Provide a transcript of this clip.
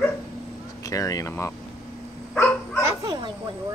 It's carrying him up. That thing like what?